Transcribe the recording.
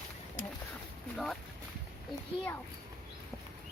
ขับรถ ไปเที่ยว